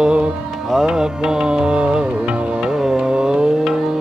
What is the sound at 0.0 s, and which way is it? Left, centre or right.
Music, right.